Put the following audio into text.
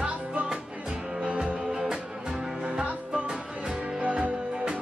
I fall in love. I fall in love.